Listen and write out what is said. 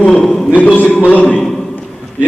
Не досить молодий.